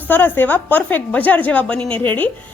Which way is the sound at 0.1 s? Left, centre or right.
Left.